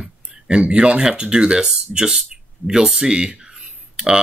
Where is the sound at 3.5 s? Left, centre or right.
Centre.